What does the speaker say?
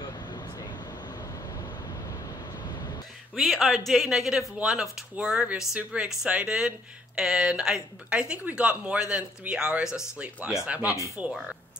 We are day -1 of tour. We're super excited, and I think we got more than 3 hours of sleep last night, about 4.